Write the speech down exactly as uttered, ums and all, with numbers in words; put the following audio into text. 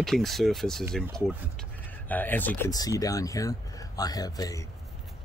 Working surface is important. Uh, as you can see down here, I have a